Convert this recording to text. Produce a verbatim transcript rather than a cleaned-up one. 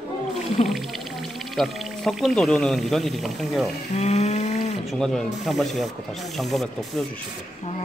그러니까 섞은 도료는 이런 일이 좀 생겨요. 음. 중간중간에 이렇게 한 번씩 해갖고 다시 점검해서 또 뿌려주시고.